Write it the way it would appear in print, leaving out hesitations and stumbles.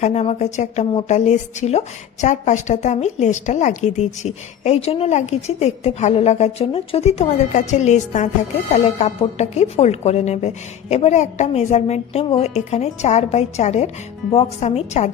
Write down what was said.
এখানে আমার কাছে একটা মোটা লেস ছিল, 4-5টাতে আমি লেসটা লাগিয়ে দিয়েছি। এই জন্য লাগিয়েছি দেখতে ভালো লাগার জন্য। যদি তোমাদের কাছে লেস না থাকে তাহলে কাপড়টাকেই ফোল্ড করে নেবে। এবারে একটা মেজারমেন্ট নেব। এখানে 4 বাই 4-এর বক্স আমি 4।